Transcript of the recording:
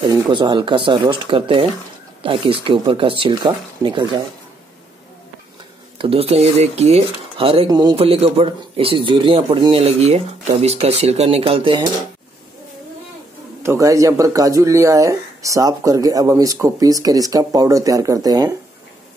इनको हल्का सा रोस्ट करते हैं ताकि इसके ऊपर का छिलका निकल जाए। तो दोस्तों ये देखिए हर एक मूंगफली के ऊपर ऐसी झुर्रियां पड़ने लगी है। तो अब इसका छिलका निकालते हैं। तो गाइस यहाँ पर काजू लिया है साफ करके, अब हम इसको पीस कर इसका पाउडर तैयार करते हैं।